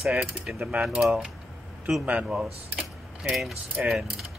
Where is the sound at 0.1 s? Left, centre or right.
Centre.